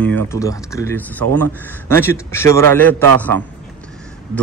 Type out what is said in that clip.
Оттуда открыли из салона. Значит, Chevrolet Tahoe.